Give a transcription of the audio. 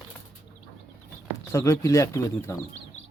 सगळे पिल्ले ॲक्टिव्ह आहेत मित्रांनो.